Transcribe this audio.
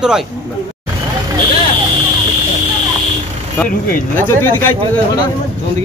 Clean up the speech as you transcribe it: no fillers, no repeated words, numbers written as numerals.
রয়। তুই এদিকে আয়, তুই।